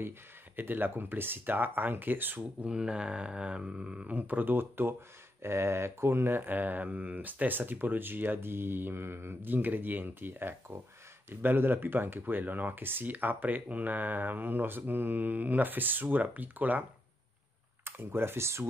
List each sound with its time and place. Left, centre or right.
0.6 s speech: right
2.4 s speech: centre
4.2 s speech: right
17.8 s speech: right